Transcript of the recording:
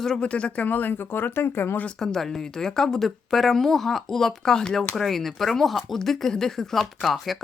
Зробити таке маленьке, коротеньке, може, скандальне відео. Яка буде перемога у лапках для України? Перемога у диких-диких лапках. Яка